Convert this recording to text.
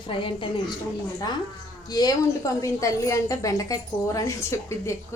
Fry అంటేనే ఇష్టం అనమాట. ఏముండి పంపిన తల్లి అంటే బెండకాయ కూర అని చెప్పిద్ది ఎక్కువ.